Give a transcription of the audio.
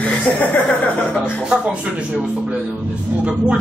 Хорошо. Как вам сегодняшнее выступление вот здесь? В клубе «Культ»?